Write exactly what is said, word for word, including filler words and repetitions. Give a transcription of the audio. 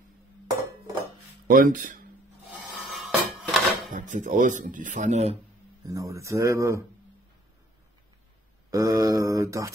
Und packt es aus und die Pfanne, genau dasselbe. Äh, dachte